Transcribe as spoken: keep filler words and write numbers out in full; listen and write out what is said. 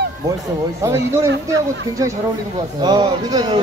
멋있어, 멋있어. 아, 이 노래 홍대하고 굉장히 잘 어울리는 것 같아요. 아, 굉장히 잘.